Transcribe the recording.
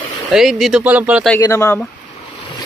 Eh, dito pa lang pala tayo kina mama.